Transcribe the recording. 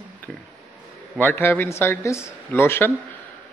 Okay. What have inside this? Lotion?